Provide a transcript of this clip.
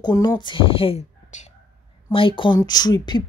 Coconut head. My country people.